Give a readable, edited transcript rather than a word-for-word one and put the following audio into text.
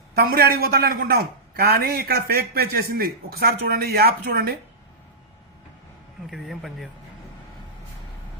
తమ్ముడు అడిగి పోతాడు అనుకుంటాం, కానీ ఇక్కడ ఫేక్ పే చేసింది. ఒకసారి చూడండి, యాప్ చూడండి. ఇంక ఇది ఏం పని చేయదు.